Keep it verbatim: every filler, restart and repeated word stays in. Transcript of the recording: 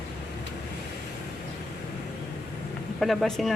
Palabasin.